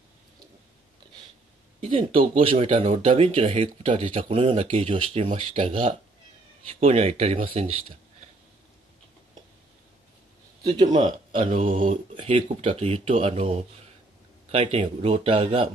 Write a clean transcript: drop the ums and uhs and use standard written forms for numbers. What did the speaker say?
以前投稿しましたダヴィンチのヘリコプターでしたこのような形状をしていましたが、飛行には至りませんでした。通常、ヘリコプターというと、回転翼、ローターが